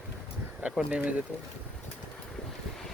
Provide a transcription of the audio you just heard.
এখন নেমে যেত।